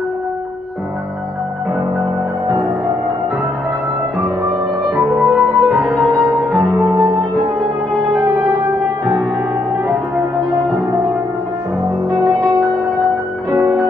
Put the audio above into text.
(no speech)